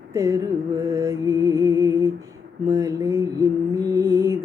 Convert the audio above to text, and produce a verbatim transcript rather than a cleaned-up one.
தருவாயே. மலையின் மீது.